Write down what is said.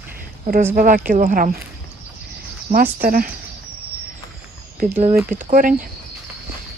Розвела кілограм мастера, підлили під корінь.